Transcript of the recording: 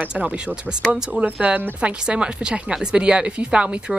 And I'll be sure to respond to all of them. Thank you so much for checking out this video. If you found me through